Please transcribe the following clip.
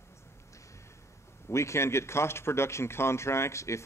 We can get cost of production contracts if